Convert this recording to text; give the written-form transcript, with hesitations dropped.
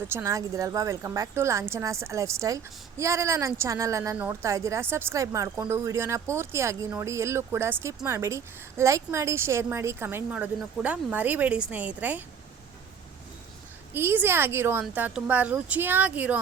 ಚೆನ್ನಾಗಿದ್ದೀರಲ್ವಾ? Welcome back to Lanchana's lifestyle. ಯಾರೆಲ್ಲ ನನ್ನ ಚಾನಲನ್ನು ನೋಡ್ತಾ ಇದ್ದೀರಾ, ಸಬ್ಸ್ಕ್ರೈಬ್ ಮಾಡಿಕೊಂಡು ವಿಡಿಯೋನ ಪೂರ್ತಿಯಾಗಿ ನೋಡಿ, ಎಲ್ಲೂ ಕೂಡ ಸ್ಕಿಪ್ ಮಾಡಬೇಡಿ. ಲೈಕ್ ಮಾಡಿ, ಶೇರ್ ಮಾಡಿ, ಕಮೆಂಟ್ ಮಾಡೋದನ್ನು ಕೂಡ ಮರಿಬೇಡಿ ಸ್ನೇಹಿತರೆ. ಈಸಿ ಆಗಿರೋ ಅಂಥ, ತುಂಬ ರುಚಿಯಾಗಿರೋ.